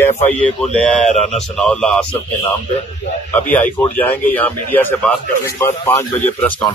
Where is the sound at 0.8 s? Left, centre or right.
Centre.